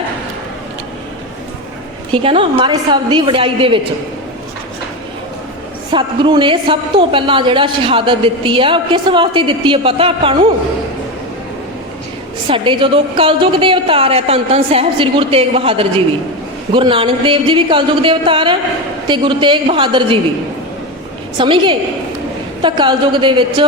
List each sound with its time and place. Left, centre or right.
2.2 s a woman's voice: right
5.9 s a woman's voice: centre
12.5 s a woman's voice: right
21.3 s a woman's voice: centre